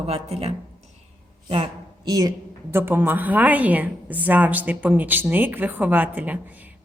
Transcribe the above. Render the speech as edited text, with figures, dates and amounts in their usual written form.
Так, і допомагає завжди помічник вихователя.